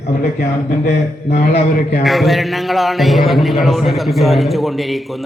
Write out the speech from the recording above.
അവരുടെ ക്യാമ്പിന്റെ നാളെ അവരുടെ ക്യാമ്പ് വിവരണങ്ങളാണ് ഇവർ നിങ്ങളോട് സംസാരിച്ചു കൊണ്ടിരിക്കുന്നത്.